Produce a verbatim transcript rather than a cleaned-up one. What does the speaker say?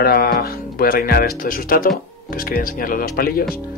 Ahora voy a rellenar esto de sustrato, que os quería enseñar los dos palillos.